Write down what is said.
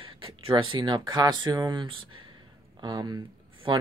Dressing up costumes, fun.